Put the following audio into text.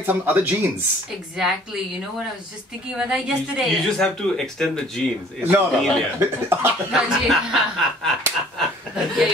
Some other genes. Exactly. You know what? I was just thinking about that yesterday. You just have to extend the genes. It's No. Yeah.